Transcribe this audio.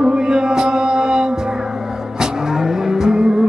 Hallelujah.